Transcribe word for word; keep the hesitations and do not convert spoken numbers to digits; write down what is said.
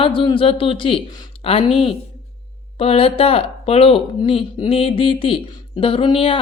झुंज तूची आणि पळता पळो निदिती धरुनिया.